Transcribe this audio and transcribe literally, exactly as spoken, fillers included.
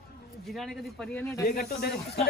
जिन्होंने कभी परिया नहीं। ये गट्टू दे।